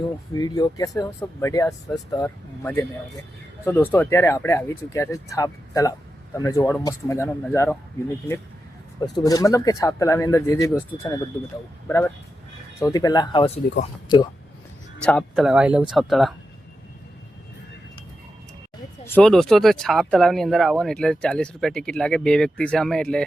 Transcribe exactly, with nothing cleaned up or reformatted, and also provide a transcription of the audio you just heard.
Video. कैसे हो सब? बढ़िया, स्वस्थ और मजे में होंगे. તો દોસ્તો, અત્યારે આપણે આવી ચૂક્યા છે છાપ તલાવ. તમને જોવાનો મસ્ત મજાનો નજારો, યુનિક યુનિક વસ્તુ બધું, મતલબ કે છાપ તલાવની અંદર જે જે વસ્તુ છે ને બધું બતાવું, બરાબર? સૌથી પહેલાં આ વસ્તુ દેખો, જો, છાપ તલાવ, આઈ લવ છાપ તળાવ. સો દોસ્તો, તો છાપ તલાવની અંદર આવો ને એટલે ચાલીસ રૂપિયા ટિકિટ લાગે. બે વ્યક્તિ છે અમે એટલે.